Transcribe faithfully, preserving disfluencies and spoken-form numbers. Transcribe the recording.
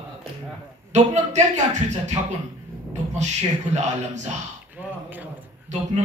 دوٚپنم تیٚلہِ کیٛاہ چھُے ژےٚ تھٮ۪کُن؟ دوٚپمس شیخ العالم زاو۔ دوٚپنم۔